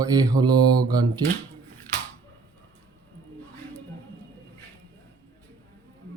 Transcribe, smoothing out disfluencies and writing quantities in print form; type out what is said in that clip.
এই হলো গানটি।